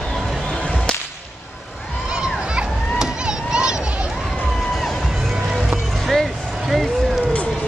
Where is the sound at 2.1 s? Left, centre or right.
Centre.